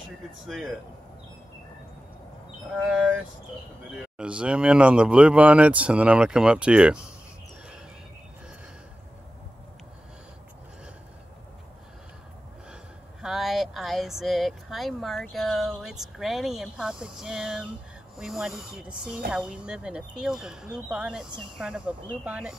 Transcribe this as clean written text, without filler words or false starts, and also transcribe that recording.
You can see it. Hi, stop the video. Zoom in on the bluebonnets and then I'm going to come up to you. Hi, Isaac. Hi, Margot. It's Granny and Papa Jim. We wanted you to see how we live in a field of bluebonnets in front of a bluebonnet.